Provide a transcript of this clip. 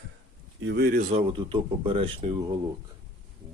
І вирізав отут поперечний уголок.